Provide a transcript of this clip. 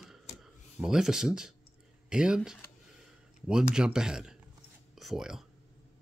Maleficent, and One Jump Ahead foil.